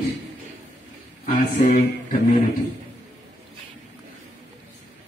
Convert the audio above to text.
As a community.